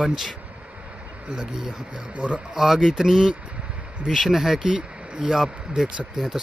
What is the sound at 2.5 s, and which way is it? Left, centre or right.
Speech, centre.